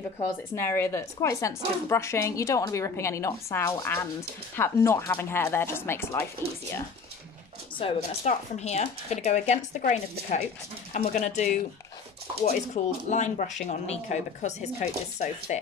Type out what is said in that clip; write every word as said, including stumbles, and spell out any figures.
Because it's an area that's quite sensitive for brushing. You don't want to be ripping any knots out, and ha- not having hair there just makes life easier. So we're gonna start from here. We're gonna go against the grain of the coat, and we're gonna do what is called line brushing on Nico because his coat is so thick.